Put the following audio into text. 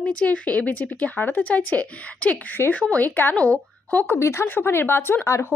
নিচে এসে বিজেপিকে হারাতে চাইছে, ঠিক সে সময় কেন হোক বিধানসভা নির্বাচন আর।